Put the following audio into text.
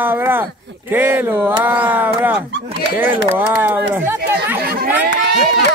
Abra, que lo abra, que lo abra.